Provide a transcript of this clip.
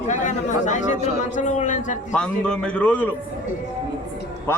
19 రోజులు.